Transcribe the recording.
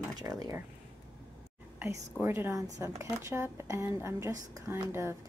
Much earlier. I squirted on some ketchup and I'm just kind of